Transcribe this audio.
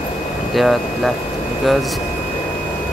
And they are the black niggas.